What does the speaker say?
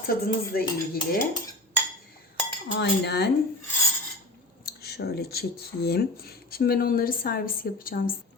Tadınızla ilgili. Aynen. Şöyle çekeyim. Şimdi ben onları servis yapacağım.